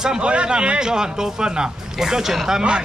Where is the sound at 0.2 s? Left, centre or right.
Right; by 2.6 s centre.